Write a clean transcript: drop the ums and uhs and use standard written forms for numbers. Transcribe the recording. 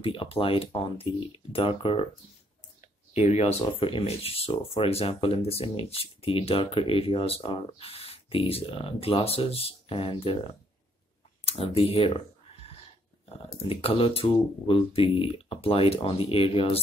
Be applied on the darker areas of your image. So for example, in this image, the darker areas are these glasses and the hair. The color 2 will be applied on the areas.